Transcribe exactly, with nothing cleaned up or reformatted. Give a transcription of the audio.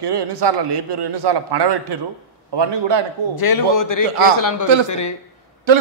ఎన్నిసార్లు లేపారు, ఎన్నిసార్లు పడబెట్టిర్రు, అవన్నీ కూడా ఆయనకు జైలు పోతురి, కేసులు అనుభవిస్తురి.